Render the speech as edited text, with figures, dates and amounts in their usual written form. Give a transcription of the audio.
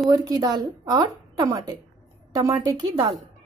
तुअर की दाल और टमाटे की दाल।